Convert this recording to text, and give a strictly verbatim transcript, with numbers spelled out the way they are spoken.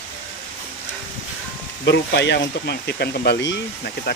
Berupaya untuk mengaktifkan kembali. Nah, kita